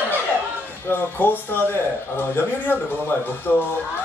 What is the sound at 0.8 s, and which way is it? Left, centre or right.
Speech, left.